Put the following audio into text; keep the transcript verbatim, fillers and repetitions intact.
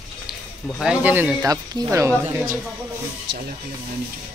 ভাই জানে না তাপ কি বানাবো। চালে ফেলে।